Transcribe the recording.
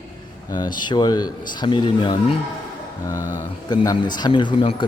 10월 3일이면 끝납니다. 3일 후면 끝.